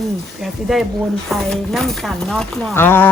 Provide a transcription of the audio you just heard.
ก็สิได้บุญไปนำกันเนาะพี่น้อง อ๋อ